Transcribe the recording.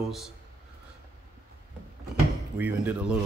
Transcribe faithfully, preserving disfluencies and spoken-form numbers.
We even did a little